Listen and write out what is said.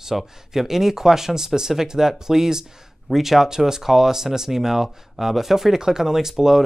So if you have any questions specific to that, please reach out to us, call us, send us an email. But feel free to click on the links below.